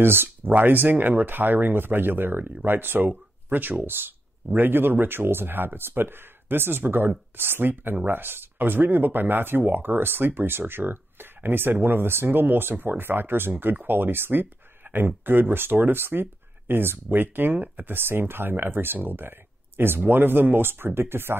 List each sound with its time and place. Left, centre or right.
0.0 s speech: right